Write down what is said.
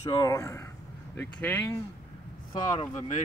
So the king thought of the